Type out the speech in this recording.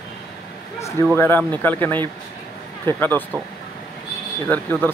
Sleeve वगैरह हम निकाल के नहीं फेंका दोस्तों, इधर की उधर।